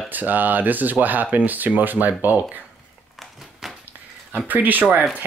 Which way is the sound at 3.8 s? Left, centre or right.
Right.